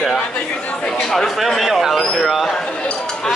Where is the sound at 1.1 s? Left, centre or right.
Centre.